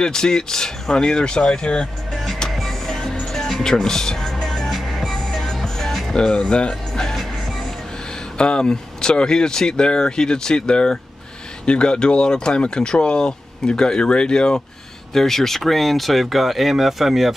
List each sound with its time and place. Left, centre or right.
0.0 s speech: centre
2.5 s music: centre
3.3 s speech: centre
4.3 s music: centre
5.1 s music: centre
6.1 s speech: centre
6.7 s music: centre
8.4 s speech: left
15.1 s speech: centre